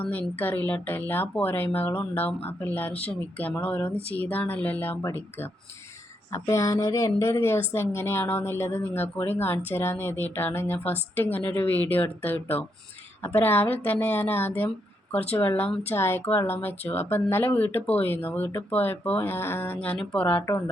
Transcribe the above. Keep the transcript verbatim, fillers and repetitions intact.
എനിക്കറിയില്ല കേട്ടോ. എല്ലാ പോരായ്മകളും ഉണ്ടാവും. അപ്പോൾ എല്ലാവരും ക്ഷമിക്കുക. നമ്മൾ ഓരോന്ന് ചെയ്താണല്ലോ എല്ലാം പഠിക്കുക. അപ്പോൾ ഞാനൊരു എന്റെ ഒരു ദിവസം എങ്ങനെയാണോ എന്നുള്ളത് നിങ്ങൾക്ക് കൂടി കാണിച്ചു തരാമെന്ന് കരുതിയിട്ടാണ് ഞാൻ ഫസ്റ്റ് ഇങ്ങനൊരു വീഡിയോ എടുത്തത് കേട്ടോ. അപ്പോൾ രാവിലെ തന്നെ ഞാൻ ആദ്യം കുറച്ച് വെള്ളം, ചായക്ക് വെള്ളം വെച്ചു. അപ്പോൾ ഇന്നലെ വീട്ടിൽ പോയിരുന്നു. വീട്ടിൽ പോയപ്പോൾ ഞാൻ പൊറാട്ട.